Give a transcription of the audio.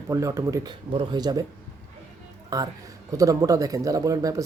পড়লে অটোমেটিক বড় হয়ে যাবে। আর কতটা মোটা দেখেন, যারা বলেন ভাই আপনার।